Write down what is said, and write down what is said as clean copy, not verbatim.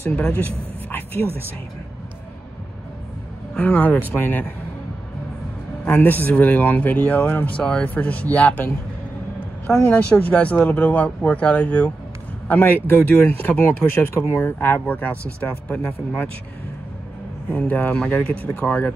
But I feel the same. I don't know how to explain it. And this is a really long video, and I'm sorry for just yapping. But I mean, I showed you guys a little bit of what workout I do. I might go do a couple more push-ups, a couple more ab workouts and stuff, but nothing much. And I gotta get to the car. I got